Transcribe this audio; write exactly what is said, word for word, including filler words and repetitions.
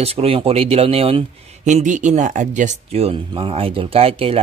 Screw, yung kulay dilaw na yun, hindi ina-adjust yun mga idol. Kahit kailan.